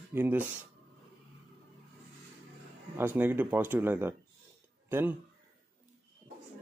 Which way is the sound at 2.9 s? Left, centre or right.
Centre.